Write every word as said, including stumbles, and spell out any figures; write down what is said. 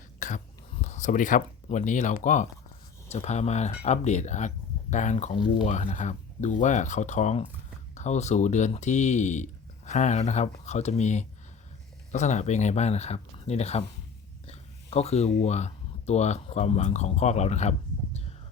ครับ สวัสดีครับ วันนี้เราก็ จะพามาอัปเดตอาการของวัวนะครับ ดูว่าเขาท้องเข้าสู่เดือนที่ ห้า แล้วนะครับ เขาจะมี ลักษณะเป็นยังไงบ้างนะครับ นี่นะครับ ก็คือวัวตัวความหวังของคอกเรานะครับ